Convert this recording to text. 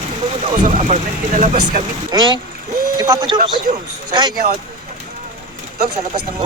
Pumunta ko sa apartment, pinalabas kami. Ni Papa Jones. Papa Jones. Sabi niya, oh, doon sa labas ng